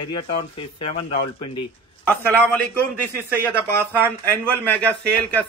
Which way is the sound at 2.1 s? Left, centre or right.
Centre.